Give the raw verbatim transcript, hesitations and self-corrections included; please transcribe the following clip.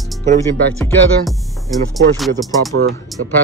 Put everything back together. And of course, we got the proper capacity.